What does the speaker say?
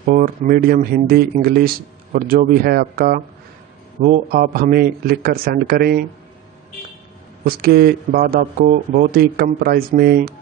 और medium Hindi, English और जो भी है आपका, वो आप हमें लिखकर सेंड करें। उसके बाद आपको बहुत ही कम प्राइस में।